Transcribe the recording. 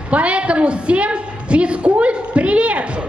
Поэтому всем физкульт привет!